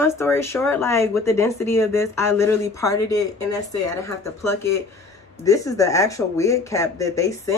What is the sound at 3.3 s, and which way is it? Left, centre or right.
Speech, left.